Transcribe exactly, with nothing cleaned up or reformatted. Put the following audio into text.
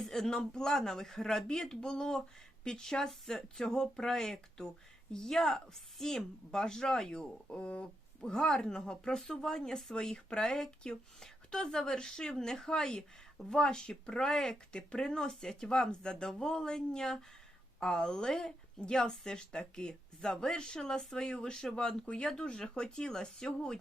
Різнопланових робіт було під час цього проекту. Я всім бажаю гарного просування своїх проєктів. Хто завершив, нехай ваші проекти приносять вам задоволення. Але я все ж таки завершила свою вишиванку. Я дуже хотіла сьогодні.